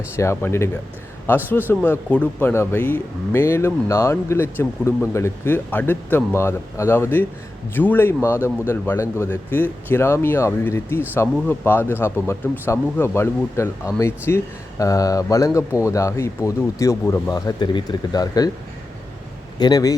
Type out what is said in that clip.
Share பண்ணிடுங்க. அஸ்வசும கொடுப்பனவை மேலும் 4 லட்சம் குடும்பங்களுக்கு அடுத்த மாதம், அதாவது ஜூலை மாதம் முதல் வழங்குவதற்கு கிராமிய அபிவிருத்தி, சமூக பாதுகாப்பு மற்றும் சமூக வலுவூட்டல் அமைச்சு வழங்கப் போவதாக இப்போது உத்தியோகபூர்வமாக தெரிவித்திருக்கிறார்கள். எனவே